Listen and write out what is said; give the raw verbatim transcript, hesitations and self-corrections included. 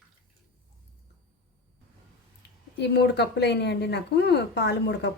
ఈ మూడు కప్పులు అయినాయండి నాకు పాలు. మూడు కప్పులు.